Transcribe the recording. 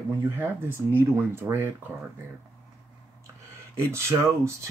When you have this needle and thread card there, it shows.